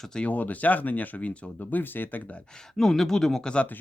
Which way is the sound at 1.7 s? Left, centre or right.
Left.